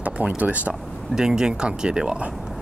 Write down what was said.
ポイントでした。電源関係では。